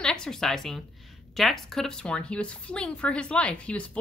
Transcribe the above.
Exercising. Jax could have sworn he was fleeing for his life. He was